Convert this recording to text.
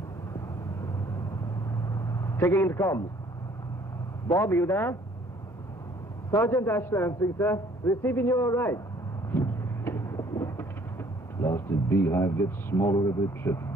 Taking into comms. Bob, are you there? Sergeant Ashler answering, sir. Receiving you all right. Blasted beehive gets smaller every trip.